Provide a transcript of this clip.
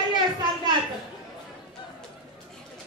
Sangata.